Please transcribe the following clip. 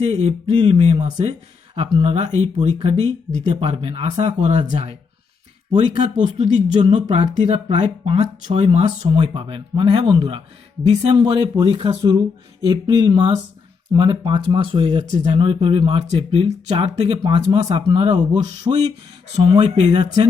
April May মাসে আপনারা এই পরীক্ষাটি দিতে পারবেন আশা করা যায়। পরীক্ষার প্রস্তুতির জন্য প্রার্থীরা প্রায় 5-6 মাস সময় পাবেন। মানে হ্যাঁ বন্ধুরা, ডিসেম্বরে পরীক্ষা শুরু, এপ্রিল মাস মানে 5 মাস হয়ে যাচ্ছে, জানুয়ারি, ফেব্রুয়ারি, মার্চ, এপ্রিল, 4 থেকে 5 মাস আপনারা অবশ্যই সময় পেয়ে যাচ্ছেন।